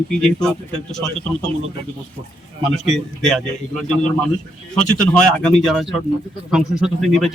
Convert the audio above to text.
যেহেতু এটা একটা সচেতনতামূলকভাবে মানুষকে দেয়া যায়, এগুলোর জন্য যেন মানুষ সচেতন হয়, আগামী যারা সংসদ সদস্য নির্বাচিত।